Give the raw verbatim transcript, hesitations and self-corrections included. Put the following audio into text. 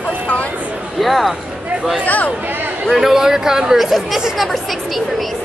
First cons? Yeah, but So we're no longer converts. This is this is number sixty for me.